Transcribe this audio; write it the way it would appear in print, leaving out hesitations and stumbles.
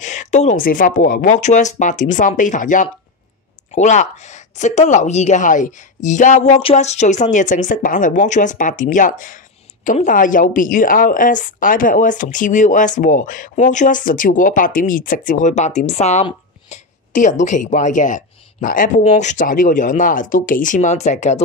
都同時發布為 watchOS 8.3 Beta 1。好啦，值得留意嘅係，而家 watchOS 最新嘅正式版係 watchOS 8.1。咁但係有別於 iOS、iPadOS 同 tvOS 喎，watchOS 就跳過8.2，直接去8.3，啲人都奇怪嘅。嗱，Apple Watch 就係呢個樣啦，都幾千蚊一隻㗎，都。